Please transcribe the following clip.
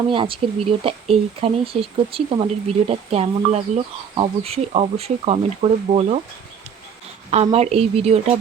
আমি আজকের ভিডিওটা এইখানেই শেষ করছি। তোমাদের ভিডিওটা কেমন লাগলো অবশ্যই অবশ্যই কমেন্ট করে বলো। আমার এই ভিডিওটা।